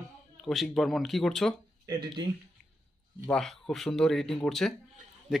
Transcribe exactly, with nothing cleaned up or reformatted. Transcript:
কৌশিক বর্মন, কি করছো? এডিটিং। বাহ, খুব সুন্দর এডিটিং করছে।